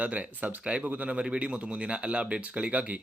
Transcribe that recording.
ಆದರೆ ಸಬ್ಸ್ಕ್ರೈಬ್ ಆಗೋದನ್ನು ಮರಿಬೇಡಿ ಮತ್ತು ಮುಂದಿನ ಎಲ್ಲ ಅಪ್ಡೇಟ್ಸ್ಗಳಿಗಾಗಿ.